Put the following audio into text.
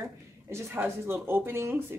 It just has these little openings.